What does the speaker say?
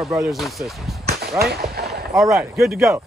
Brothers and sisters, right? All right, good to go.